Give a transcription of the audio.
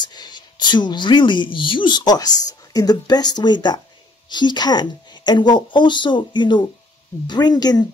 to really use us in the best way that he can. And we'll also, you know, bringing